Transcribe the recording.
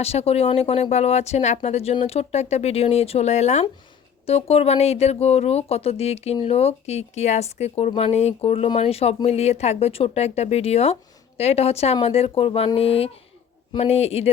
আশা করি অনেক অনেক ভালো আছেন। আপনাদের জন্য ছোট্ট একটা ভিডিও নিয়ে চলে এলাম। তো কোরবানি ঈদের গরু কত দিয়ে কিনলো, কি কি আজকে কোরবানি করলো, মানে সব মিলিয়ে থাকবে ছোট্ট একটা ভিডিও। তো এটা হচ্ছে আমাদের কোরবানি মানে ঈদের।